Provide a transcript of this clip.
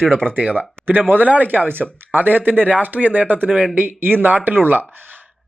പ്രത്യേകത. പിന്നെ മുതലാളിക്ക് ആവശ്യം അദ്ദേഹത്തിന്റെ രാഷ്ട്രീയ നേട്ടത്തിന് വേണ്ടി ഈ നാട്ടിലുള്ള